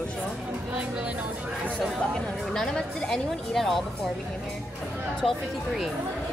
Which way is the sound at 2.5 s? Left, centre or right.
Centre.